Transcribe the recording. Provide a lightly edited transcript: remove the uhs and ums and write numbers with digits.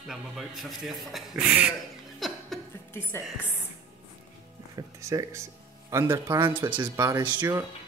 I'm about 50th. 56. 56. Underpants, which is Barry Stewart.